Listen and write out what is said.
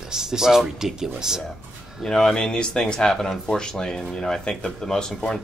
This is ridiculous. Yeah. You know, I mean, these things happen, unfortunately, and, you know, I think the most important